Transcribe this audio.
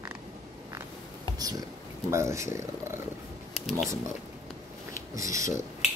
Shit. I can barely see it or whatever. Muscle mode. This is shit.